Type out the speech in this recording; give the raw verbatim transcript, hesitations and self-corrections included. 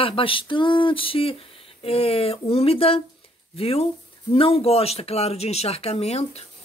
Bastante é, úmida, viu? Não gosta, claro, de encharcamento.